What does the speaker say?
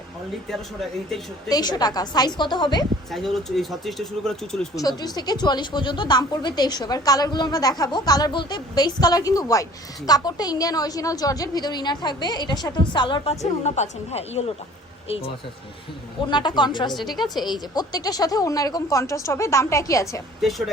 Only 1300 টাকা, এই 2300। 2300 টাকা। সাইজ কত হবে? সাইজ হলো এই 36 থেকে শুরু করে 44 পর্যন্ত। 36 থেকে 44 পর্যন্ত, দাম পড়বে 2300। এবার কালারগুলো আমরা দেখাবো। কালার বলতে বেস কালার কিন্তু হোয়াইট। কাপড়টা Indian original georgette, ভিতরে ইনার থাকবে। এটার সাথেও সালোয়ার পাচ্ছেন, ওড়না পাচ্ছেন। ভাই, ইয়েলোটা, এই যে ওড়নাটা কন্ট্রাস্টে, ঠিক আছে? এই যে প্রত্যেকটার সাথে ওড়না এরকম কন্ট্রাস্ট হবে, দামটা একই আছে। 2300।